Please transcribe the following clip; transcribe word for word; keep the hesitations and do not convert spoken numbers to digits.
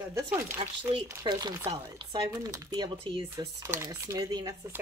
So this one's actually frozen solid, so I wouldn't be able to use this for a smoothie necessarily.